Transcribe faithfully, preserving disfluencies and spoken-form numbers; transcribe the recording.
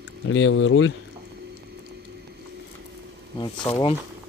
Левый руль. Вот салон.